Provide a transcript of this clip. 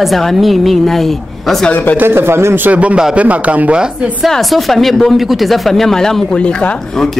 Azalaka mingimingi na ye. Parce que peut-être famille mosusu ebombaka mpe makambo. C'est ça, so famille ebombi kutu, eza famille ya malamu koleka.